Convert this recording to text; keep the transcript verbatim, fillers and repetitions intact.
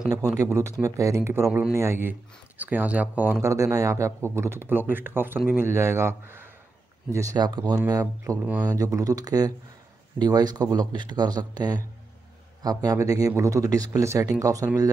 अपने फ़ोन के ब्लूटूथ में पेयरिंग की प्रॉब्लम नहीं आएगी। इसको यहाँ से आपको ऑन कर देना है। यहाँ पे आपको Bluetooth block list का ऑप्शन भी मिल जाएगा, जिससे आपके फ़ोन में आप जो ब्लूटूथ के डिवाइस को ब्लॉक लिस्ट कर सकते हैं। आपको यहाँ पे देखिए Bluetooth display setting का ऑप्शन मिल जाएगा।